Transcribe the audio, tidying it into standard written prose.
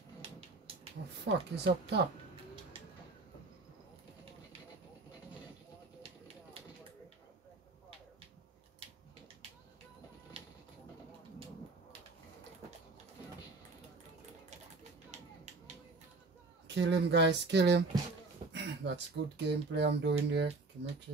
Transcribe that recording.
Oh fuck, he's up top. Kill him, guys, kill him. That's good gameplay I'm doing there. Make sure.